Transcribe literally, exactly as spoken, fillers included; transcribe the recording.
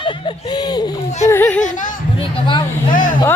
นี่ก็ว่า โอ้